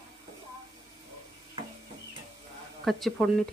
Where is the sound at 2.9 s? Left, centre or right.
Centre.